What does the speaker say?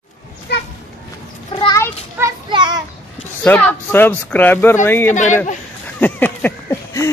सब सब्सक्राइबर नहीं है मेरे।